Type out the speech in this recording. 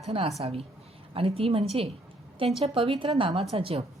प्रार्थना असावी आणि ती म्हणजे त्यांच्या पवित्र नामाचा जप.